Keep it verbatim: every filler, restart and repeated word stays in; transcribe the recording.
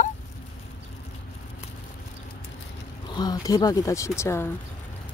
와, 대박이다 진짜.